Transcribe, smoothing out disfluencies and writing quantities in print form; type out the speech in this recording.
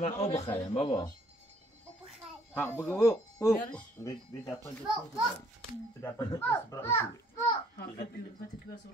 من او بخرم بابا. ها، بگو او، او.